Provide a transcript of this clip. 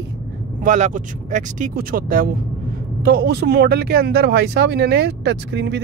वाला कुछ XT कुछ होता है वो। तो उस मॉडल के अंदर भाई साहब इन्होंने टच स्क्रीन भी।